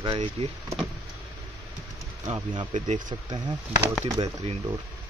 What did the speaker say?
एक ये आप यहाँ पे देख सकते हैं, बहुत ही बेहतरीन डोर।